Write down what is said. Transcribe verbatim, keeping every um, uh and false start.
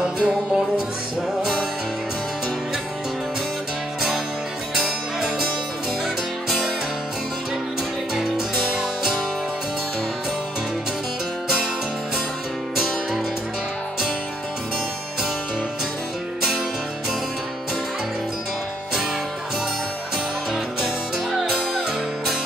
I'm your morning sun.